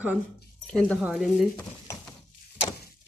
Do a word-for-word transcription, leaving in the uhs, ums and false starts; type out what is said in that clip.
Kan kendi halinde.